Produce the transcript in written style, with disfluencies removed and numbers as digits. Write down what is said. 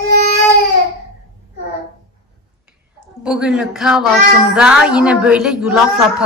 Bugünlük kahvaltımda yine böyle yulafla.